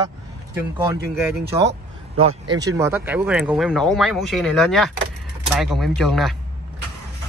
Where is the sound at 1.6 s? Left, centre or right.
Right.